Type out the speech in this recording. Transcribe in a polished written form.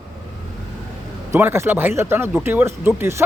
तुम्हाला कसला बाहेर जाताना दुटीवर दुटी.